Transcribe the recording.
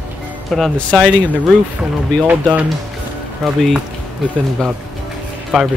Put on the siding and the roof, and it'll be all done probably within about 5 or